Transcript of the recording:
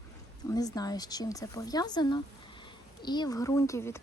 Не знаю, з чим це пов'язано. І в ґрунті від